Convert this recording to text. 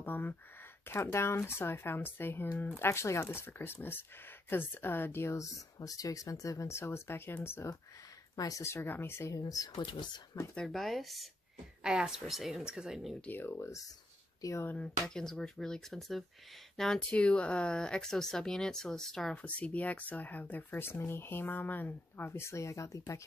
Album countdown. So I found Sehun. Actually, I got this for Christmas because Dio's was too expensive and so was Baekhyun. So my sister got me Sehun's, which was my third bias. I asked for Sehun's because I knew Dio and Baekhyun's were really expensive. Now into EXO subunits. So let's start off with CBX. So I have their first mini Hey Mama, and obviously I got the Baekhyun.